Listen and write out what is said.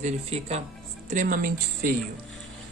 Ele fica extremamente feio.